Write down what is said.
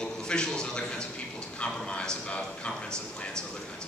Local officials and other kinds of people to compromise about comprehensive plans and other kinds of